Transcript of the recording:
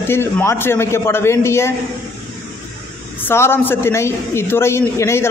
மாற்றியமைக்கப்பட வேண்டிய சாராம்சத்தினை இத்துறையின் இணையதள.